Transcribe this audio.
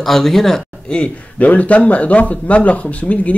هنا إيه ده؟ يقول لي تم اضافه مبلغ 500 جنيه.